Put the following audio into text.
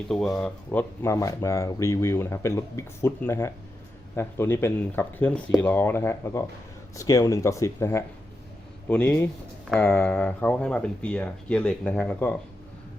ตัวรถมาใหม่มารีวิวนะครับ เป็นรถ Bigfoot นะฮะ นะตัวนี้เป็นขับเคลื่อน4ล้อนะฮะ แล้วก็สเกล1:10นะฮะ ตัวนี้ เขาให้มาเป็นเกียร์เหล็กนะฮะ แล้วก็